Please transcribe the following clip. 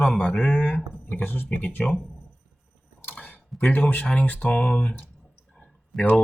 말을 이렇게 쓸 수도 있겠죠. Building of shining stone.